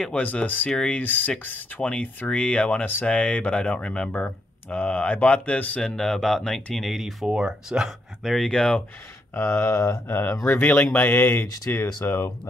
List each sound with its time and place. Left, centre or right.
0.2 s speech: left
1.8 s speech: left
2.8 s speech: left
3.1 s speech: left
4.1 s speech: left
4.7 s speech: left
5.8 s speech: centre
6.8 s speech: centre
7.2 s speech: centre
8.2 s speech: centre
8.5 s speech: centre
9.3 s speech: left